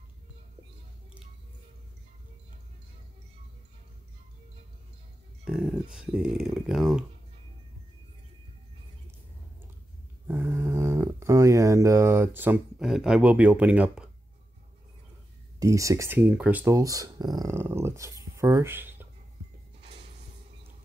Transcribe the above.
Let's see, here we go. Oh yeah, and I will be opening up D16 crystals. Let's first.